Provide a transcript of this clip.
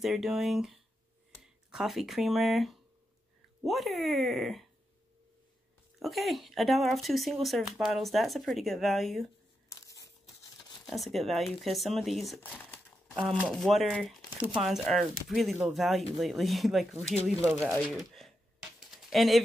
They're doing coffee creamer, water. Okay, $1 off two single serve bottles. That's a pretty good value. That's a good value because some of these water coupons are really low value lately, like really low value. And if